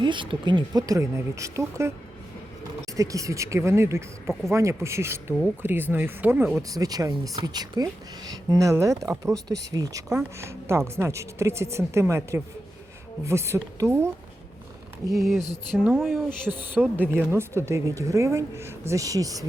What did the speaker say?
Штуки, ні, по три навіть штуки. Ось такі свічки, вони йдуть в пакування по 6 штук різної форми. От звичайні свічки, не LED, а просто свічка. Так, значить, 30 см в висоту і за ціною 699 гривень за 6.